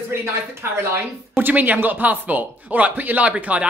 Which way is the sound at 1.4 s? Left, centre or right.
Right.